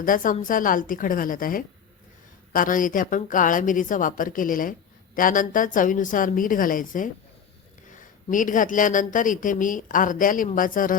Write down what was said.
अर्धा चमचा लाल तिखट घालत आहे, कारण इथे आपण काळा मिरीचा वापर केलेला आहे. त्यानंतर चवीनुसार मीठ घालायचं आहे. मीठ घातल्यानंतर इथे मी अर्ध्या लिंबाचा रस.